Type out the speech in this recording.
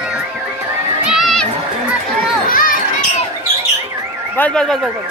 बस बस बस बस बस।